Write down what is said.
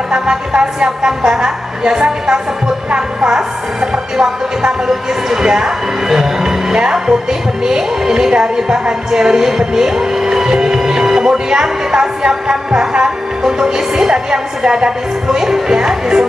Pertama kita siapkan bahan, biasa kita sebut kanvas, seperti waktu kita melukis juga. Ya, putih bening, ini dari bahan jeli bening. Kemudian kita siapkan bahan untuk isi tadi yang sudah ada di spuit ya, di.